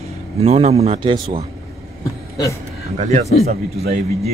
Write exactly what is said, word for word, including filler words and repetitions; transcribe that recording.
Mnaona mnateswa. Angalia sasa vitu za A V J.